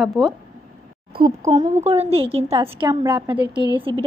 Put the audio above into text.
খুব কম উপকরণ দিয়ে কিন্তু আজকে আমরা আপনাদেরকে এই রেসিপিটা।